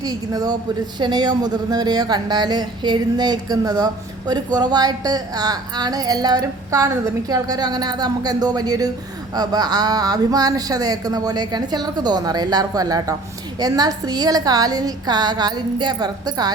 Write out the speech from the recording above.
ഇരിക്കുന്നതോ പുരുഷനെയോ മുതിർന്നവരെയോ കണ്ടാൽ എഴുന്നേൽക്കുന്നതോ ഒരു കുറവായിട്ട് ആണ് എല്ലാവരും കാണുന്നത്. മിക്ക ആൾക്കാരും അങ്ങനെ അത് നമുക്കെന്തോ വലിയൊരു അഭിമാനക്ഷതയേക്കുന്ന പോലെയൊക്കെയാണ് ചിലർക്ക് തോന്നാറ്, എല്ലാവർക്കും അല്ല കേട്ടോ. എന്നാൽ സ്ത്രീകൾ കാലിന്റെ പുറത്ത്.